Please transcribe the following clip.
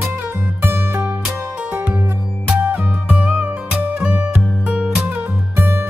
(no speech)